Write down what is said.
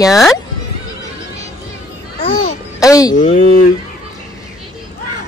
Ei.